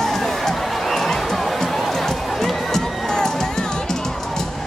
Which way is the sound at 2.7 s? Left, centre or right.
Centre.